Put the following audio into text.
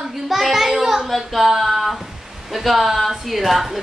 Yung tela yung nagkasira.